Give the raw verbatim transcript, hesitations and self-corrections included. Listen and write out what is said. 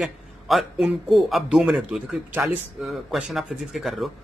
है, और उनको आप दो मिनट दो। देखो चालीस क्वेश्चन आप फिजिक्स के कर रहे हो।